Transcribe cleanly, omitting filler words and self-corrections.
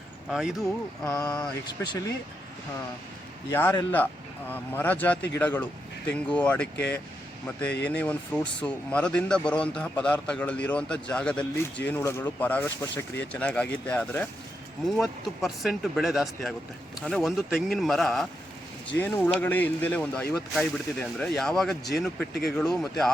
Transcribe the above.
ಇದು ಎಕ್ಸ್ಪೆಷಲಿ ಯಾರೆಲ್ಲ ಮರ ಜಾತಿ ಗಿಡಗಳು, ತೆಂಗು, ಅಡಿಕೆ ಮತ್ತು ಏನೇ ಒಂದು ಫ್ರೂಟ್ಸು, ಮರದಿಂದ ಬರುವಂತಹ ಪದಾರ್ಥಗಳಲ್ಲಿ ಇರುವಂಥ ಜಾಗದಲ್ಲಿ ಜೇನುಹುಳಗಳು ಪರಾಗಸ್ಪರ್ಶ ಕ್ರಿಯೆ ಚೆನ್ನಾಗಾಗಿದ್ದೇ ಆದರೆ 30% ಬೆಳೆ ಜಾಸ್ತಿ ಆಗುತ್ತೆ. ಅಂದರೆ ಒಂದು ತೆಂಗಿನ ಮರ ಜೇನು ಹುಳಗಳೇ ಇಲ್ದಲೇ ಒಂದು 50 ಕಾಯಿ ಬಿಡ್ತಿದೆ ಅಂದರೆ, ಯಾವಾಗ ಜೇನು ಪೆಟ್ಟಿಗೆಗಳು ಮತ್ತು